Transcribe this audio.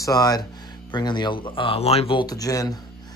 Side, bringing the line voltage in.